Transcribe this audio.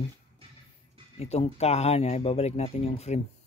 Itong kaha niya, ibabalik natin yung frame.